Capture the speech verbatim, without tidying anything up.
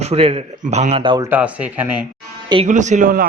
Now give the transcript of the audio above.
মসুরের ভাঙা ডাউলটা আছে এখানে। এইগুলো ছিল হলো।